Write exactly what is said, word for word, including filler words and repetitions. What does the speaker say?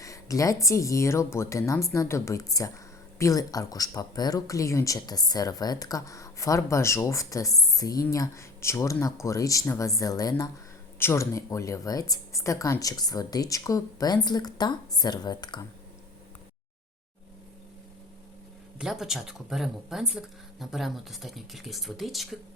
Для цієї роботи нам знадобиться білий аркуш паперу, клейончата серветка, фарба жовта, синя, чорна, коричнева, зелена, чорний олівець, стаканчик з водичкою, пензлик та серветка. Для початку беремо пензлик, набираємо достатню кількість водички.